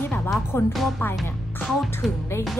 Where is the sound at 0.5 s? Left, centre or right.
Left.